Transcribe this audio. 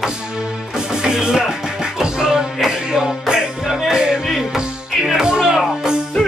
Sillä kukaan ei oo pelkkä meemi. Ime muna!